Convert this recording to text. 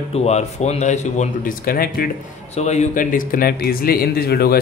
To our phone guys, you want to disconnect it, so guys you can disconnect easily in this video guys.